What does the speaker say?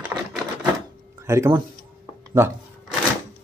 Harry, come on. The.